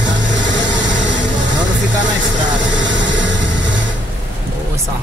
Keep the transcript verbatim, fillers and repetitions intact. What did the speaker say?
Vamos ficar na estrada. Pô, essa